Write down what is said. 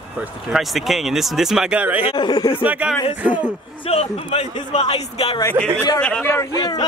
Christ the King. Christ the King, and this is my guy right here. This is my guy right here. This is my ice guy right here. We are here.